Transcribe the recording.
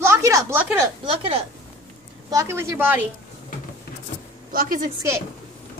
Block it up, block it up, block it up. Block it with your body. Block his escape.